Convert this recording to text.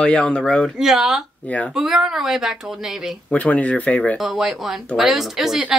Oh yeah, on the road? Yeah. Yeah. But we were on our way back to Old Navy. Which one is your favorite? The white one. The white one, of course.